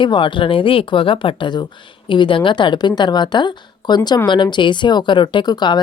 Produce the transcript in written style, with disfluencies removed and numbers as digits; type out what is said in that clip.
Water అనేది ఎక్కువగా పట్టదు. ఈ విధంగా తడిపిన తర్వాత కొంచెం మనం చేసే ఒక రొట్టెకు కావాల్సిన.